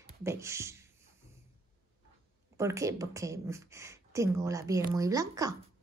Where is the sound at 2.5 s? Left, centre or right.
Centre.